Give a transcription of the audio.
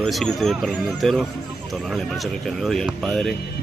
City TV para el mundo entero, torneo en el Embalse Canelo, Día del Padre.